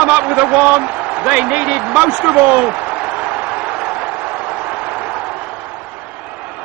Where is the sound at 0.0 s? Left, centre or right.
Right.